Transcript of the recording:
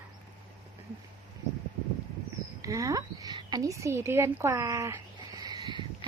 อ้าวอันนี้4 เดือนกว่า